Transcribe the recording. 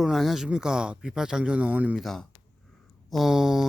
여러분 안녕하십니까. 비파창조농원입니다.